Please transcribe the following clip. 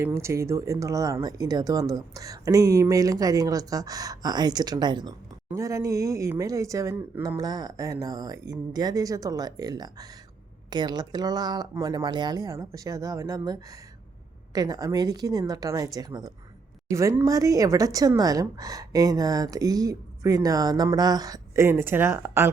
ചെയ്തു എന്നുള്ളതാണ് ഇതിന്റെ അകത്ത് വന്നത്. അങ്ങനെ ഇമെയിലും കാര്യങ്ങളൊക്കെ അയച്ചിട്ടുണ്ടായിരുന്നു. ഇനി വരാൻ ഈ ഇമെയിൽ അയച്ചവൻ നമ്മളെ എന്നാ ഇന്ത്യ ദേശത്തുള്ള അല്ല, കേരളത്തിലുള്ള പിന്നെ മലയാളിയാണ്. പക്ഷേ അത് അവനന്ന് പിന്നെ അമേരിക്കയിൽ നിന്നിട്ടാണ് അയച്ചേക്കണത്. ഇവന്മാർ എവിടെ ചെന്നാലും പിന്നെ ഈ പിന്നെ നമ്മുടെ പിന്നെ ചില ആൾ.